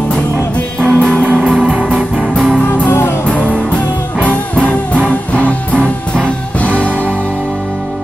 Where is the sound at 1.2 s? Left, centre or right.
Right.